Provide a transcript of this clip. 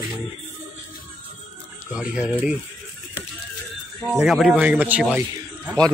गाड़ी है रेडी, लेकिन बड़ी महंगी मच्छी भाई, बहुत।